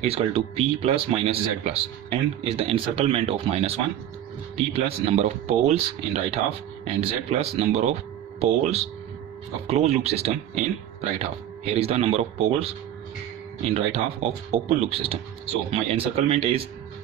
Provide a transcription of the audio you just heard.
Is equal to P plus minus Z plus. N is the encirclement of -1, P plus number of poles in right half, and Z plus number of poles of closed loop system in right half. Here is the number of poles in right half of open loop system. So my encirclement is